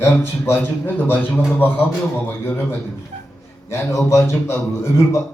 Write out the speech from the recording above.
Ya şimdi bacım nerede? Bacıma da bakamıyorum ama göremedim. Yani o bacım da burada. Öbür.